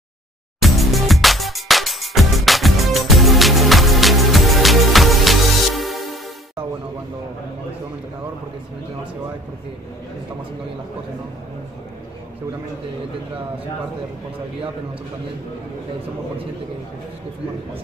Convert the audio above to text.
Bueno, cuando se va un entrenador, porque si un entrenador se va es porque no estamos haciendo bien las cosas, ¿no? Seguramente él tendrá su parte de responsabilidad, pero nosotros también somos conscientes que somos responsables.